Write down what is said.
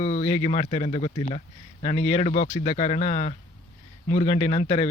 ಹೇಗೆ ಮಾಡ್ತಾರೆ ಅಂತ ಗೊತ್ತಿಲ್ಲ. ನನಗೆ 2 ಬಾಕ್ಸ್ ಇದ್ದ ಕಾರಣ 3 ಗಂಟೆ ನಂತರವೇ.